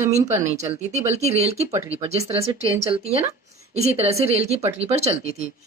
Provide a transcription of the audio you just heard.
जमीन पर नहीं चलती थी बल्कि रेल की पटरी पर, जिस तरह से ट्रेन चलती है ना, इसी तरह से रेल की पटरी पर चलती थी।